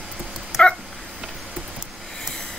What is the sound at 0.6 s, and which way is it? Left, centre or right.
Dog, left.